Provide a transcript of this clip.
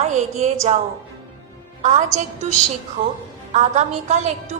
এগিয়ে যাও। আজ একটু শিখো, আগামীকাল একটু।